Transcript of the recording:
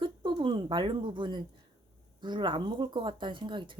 끝부분 마른 부분은 물을 안 먹을 것 같다는 생각이 들어요.